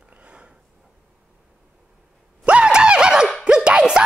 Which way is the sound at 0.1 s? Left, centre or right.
Right.